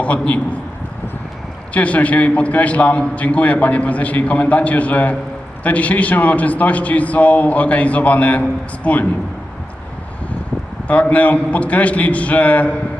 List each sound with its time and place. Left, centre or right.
0.0 s a man's voice: centre
1.7 s a man's voice: centre
10.8 s a man's voice: left